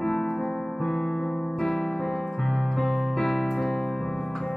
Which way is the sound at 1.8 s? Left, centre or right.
Centre.